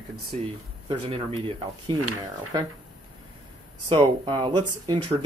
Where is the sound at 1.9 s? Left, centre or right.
Right.